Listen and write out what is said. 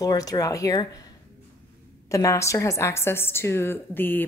Floor throughout here. The master has access to the